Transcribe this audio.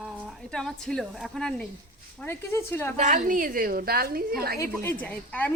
এটা আমার ছিল, এখন আর নেই। অনেক কিছু ছিল, এখন আর নেই। ডাল নিয়ে যেও, ডাল নিয়ে যেয়ে লাগিয়ে দিলে। এই যাই আমি।